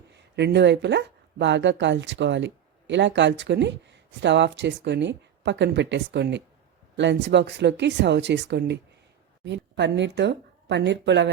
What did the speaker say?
రెండు వైపులా బాగా కాల్చుకోవాలి. ఇలా కాల్చుకొని స్టవ్ ఆఫ్ చేసుకొని పక్కన పెట్టేసుకోండి. లంచ్ బాక్స్లోకి సర్వ్ చేసుకోండి. పన్నీర్తో పన్నీర్ పులావ్.